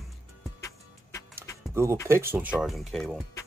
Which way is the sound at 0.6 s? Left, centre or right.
Centre.